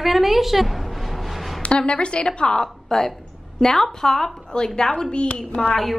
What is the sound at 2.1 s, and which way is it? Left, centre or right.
A woman's voice, left.